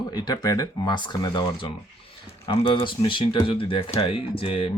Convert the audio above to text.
এটা প্যাডের মাঝখানে দেওয়ার জন্য। আমরা জাস্ট মেশিনটা যদি দেখাই যে।